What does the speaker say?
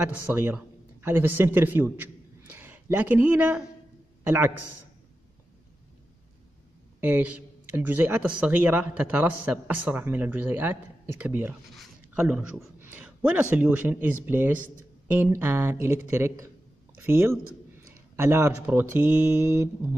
الصغيرة، هذه في ال centrifuge. لكن هنا العكس، إيش؟ الجزيئات الصغيرة تترسب أسرع من الجزيئات الكبيرة. خلونا نشوف. When a solution is placed in an electric field, a large protein.